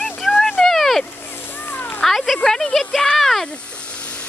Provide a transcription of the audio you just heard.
You're doing it! Isaac, run and get Dad!